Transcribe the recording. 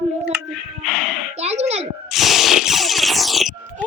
Geldim geldim.